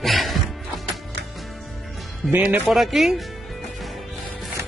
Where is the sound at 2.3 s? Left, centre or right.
Right.